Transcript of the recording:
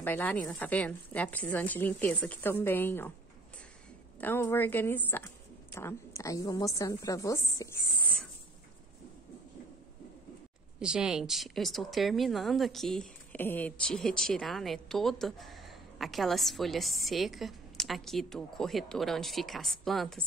Bailarina, tá vendo? É precisando de limpeza aqui também, ó. Então, eu vou organizar, tá? Aí, vou mostrando pra vocês. Gente, eu estou terminando aqui de retirar, né, todas aquelas folhas secas aqui do corredor onde ficam as plantas.